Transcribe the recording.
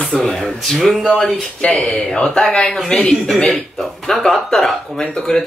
そうだよ。自分側に引き。いやいやいや、お互いのメリットメリット。なんかあったらコメントくれ。